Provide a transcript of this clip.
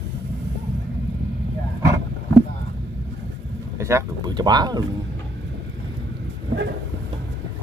Cái xác được bự chà bá luôn.